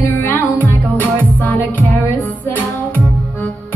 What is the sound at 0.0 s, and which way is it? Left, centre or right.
Music, left.